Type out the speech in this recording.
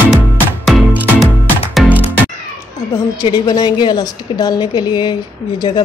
अब हम चिड़ी बनाएंगे इलास्टिक डालने के लिए। ये जगह।